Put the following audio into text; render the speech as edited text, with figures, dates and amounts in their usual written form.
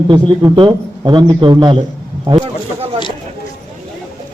Facility ఉంటో అవన్నీ ఇక్కడ ఉండాలి.